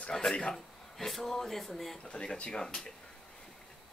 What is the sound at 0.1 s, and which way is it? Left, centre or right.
Speech, centre.